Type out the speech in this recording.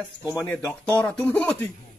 komane doctor atum lo mati.